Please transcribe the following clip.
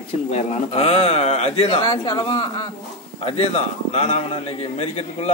போயிடலான்னு. அதேதான் அதேதான். நான் அவனை இன்னைக்கு மெரிக்கிறதுக்குள்ள.